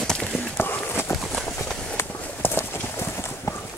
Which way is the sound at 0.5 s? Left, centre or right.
Left.